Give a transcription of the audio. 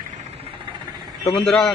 তো বন্ধুরা,